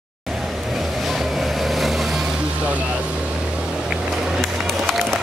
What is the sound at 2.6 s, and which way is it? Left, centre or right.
Vehicle, centre.